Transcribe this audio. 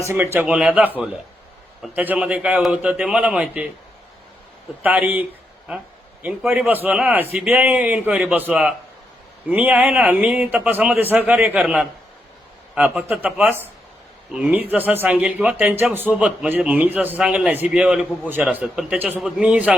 सिमेंटच्या गोण्या दाखवल्या, पण त्याच्यामध्ये काय होतं ते मला माहिती आहे. तर तारीख, हा इन्क्वायरी बसवा ना, सीबीआय इन्क्वायरी बसवा. मी आहे ना, मी तपासामध्ये सहकार्य करणार. हा, फक्त तपास मी जसा सांगेल किंवा त्यांच्यासोबत, म्हणजे मी जसं सांगेल नाही, सीबीआय वाले खूप हुशार असतात, पण त्याच्यासोबत मीही सांग.